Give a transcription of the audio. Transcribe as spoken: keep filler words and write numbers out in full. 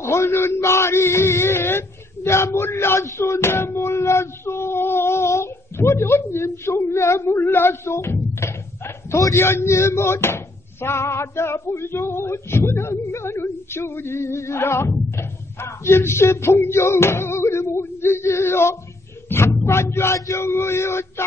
하는 말이 내 몰랐소, 내 몰랐소. 도련님 속 내 몰랐소. 도련님은 사다불조 춘향나는 절이라. 일시풍경을 못 이기어 박관좌정의.